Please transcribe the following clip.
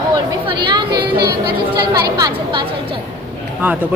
ગોળ બી ફર્યા અને એને કહે છે, ચાલ મારી પાછળ પાછળ ચાલ. હા, તો.